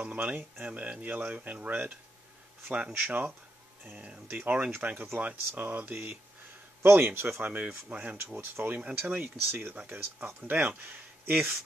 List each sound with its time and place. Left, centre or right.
0.0 s speech: right
6.8 s speech: right
7.2 s speech: right
8.4 s speech: right